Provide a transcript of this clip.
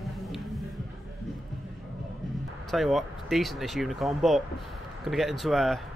Tell you what, it's decent this unicorn, but I'm going to get into a